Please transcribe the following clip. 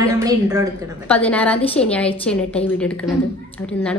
നമ്മൾ ഇൻട്രോ എടുക്കുന്നത്. 16-ാം തീയതി ശനിയാഴ്ചയാണ് കേട്ടോ ഈ വീഡിയോ എടുക്കുന്നത്. അവരിന്നാണ്.